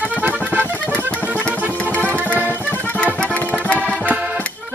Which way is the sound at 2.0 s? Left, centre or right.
Right.